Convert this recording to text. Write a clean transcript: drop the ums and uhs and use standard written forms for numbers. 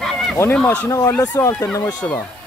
اونی ماشین قاله سو آلتنه مجتبی.